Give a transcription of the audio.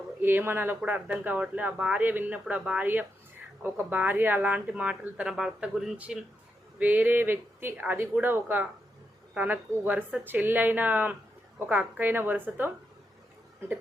ఏమనాలో కూడా అర్థం కావట్లేదు. ఆ భార్య విన్నప్పుడు ఒక భార్య అలాంటి మాటలు తన భర్త గురించి వేరే వ్యక్తి, అది కూడా ఒక తనకు వరుస చెల్లైన ఒక అక్కైన వరుసతో, అంటే.